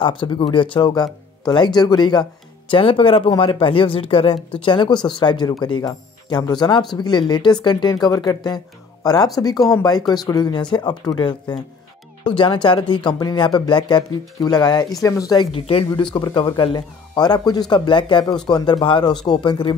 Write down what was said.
आप सभी को वीडियो अच्छा होगा तो लाइक जरूर करिएगा। चैनल पर अगर आप लोग हमारे पहली विजिट कर रहे हैं तो चैनल को सब्सक्राइब जरूर करिएगा कि हम रोजाना आप सभी के लिए latest content cover करते हैं और आप सभी को हम बाइक और स्कूटी दुनिया से up to date रखते हैं। लोग जानना चाह रहे थे कि कंपनी ने यहाँ पे ब्लैक कैप क्यों लगाया है, इसलिए हमने सोचा एक डिटेल्ड वीडियो इसके ऊपर कवर कर लें और आपको जो इसका ब्लैक कैप है उसको अंदर बाहर और उसको ओपन करके।